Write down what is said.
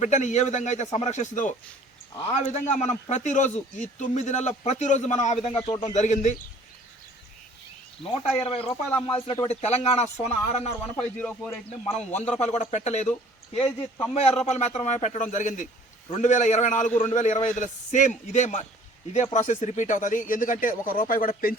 బిడ్డని ఏ విధంగా అయితే సంరక్షిస్తుందో ఆ విధంగా మనం ప్రతిరోజు ఈ 9 నెలల ప్రతిరోజు మనం ఆ విధంగా చూడడం జరిగింది. 120 రూపాయలు అమ్మాల్సినటువంటి తెలంగాణ సోనా RNR 15048ని మనం 100 రూపాయలు కూడా పెట్టలేదు. కేజీ 96 రూపాయలు మాత్రమే పెట్టడం జరిగింది. 2024, 2025లో సేమ్ ఇదే ప్రాసెస్ రిపీట్ అవుతుంది. ఎందుకంటే ఒక రూపాయి కూడా పెంచి.